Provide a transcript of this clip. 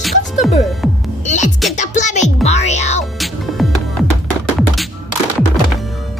Customer. Let's get the plumbing, Mario.